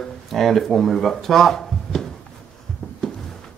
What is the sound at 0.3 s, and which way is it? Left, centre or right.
Speech, centre.